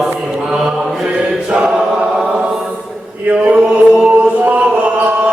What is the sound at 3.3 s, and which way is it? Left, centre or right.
Chant, right.